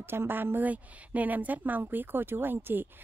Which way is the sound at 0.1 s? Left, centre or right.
Right.